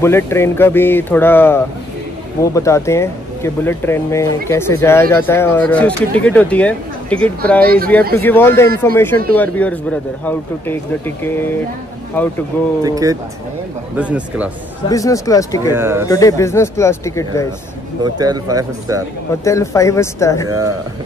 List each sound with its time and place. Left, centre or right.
0.0 s speech: centre
7.6 s speech: right
8.2 s speech: centre
12.8 s speech: centre
14.9 s speech: centre
15.7 s speech: centre
16.1 s speech: centre
18.2 s speech: centre
19.4 s speech: centre